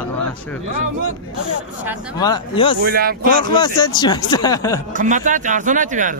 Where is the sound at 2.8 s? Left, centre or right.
Right.